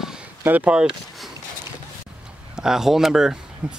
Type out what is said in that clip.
Another par. Hole number